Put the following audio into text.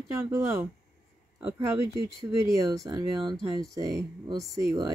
Down below. I'll probably do 2 videos on Valentine's Day. We'll see. Will I